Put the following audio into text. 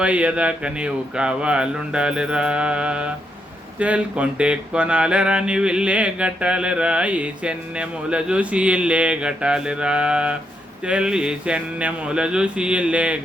అయ్యేదాకా నీవు కావాలుండాలిరా. చెల్ కొంటే కొనాలిరా, నీవిల్లే గట్టాలిరా, ఈశాన్యమూల చూసి ఇల్లే గట్టాలిరా. చెల్ ఈశాన్యమూల చూసి ఇల్లే.